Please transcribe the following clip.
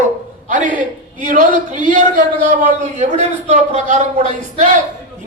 అని ఈ రోజు క్లియర్ కట్ గా వాళ్ళు ఎవిడెన్స్ తో ప్రకారం కూడా ఇస్తే.